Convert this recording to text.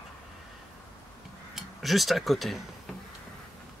Juste à côté.